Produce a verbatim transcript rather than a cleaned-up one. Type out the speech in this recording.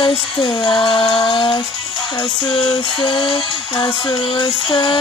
Estrelas,